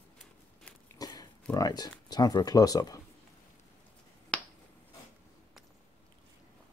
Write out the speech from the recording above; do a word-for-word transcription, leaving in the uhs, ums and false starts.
Right, time for a close-up.